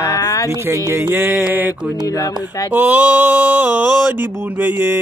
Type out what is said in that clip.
Mikenge ye, kunilwa mwitadi. Oh, dibundu ye.